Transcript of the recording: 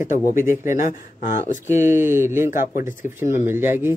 तो वो भी देख लेना, उसकी लिंक आपको डिस्क्रिप्शन में मिल जाएगी।